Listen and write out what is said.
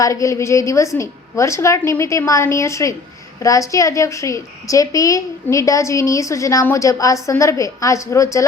કારગિલ વિજય દિવસની વર્ષગાંઠ નિમિત્તે માનનીય શ્રી રાષ્ટ્રીય અધ્યક્ષ શ્રી જેપી નડ્ડાજીની સૂચના મુજબ આ સંદર્ભે આજ રોજ.